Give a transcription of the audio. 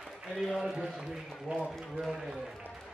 And the Butcher Walking Ronin.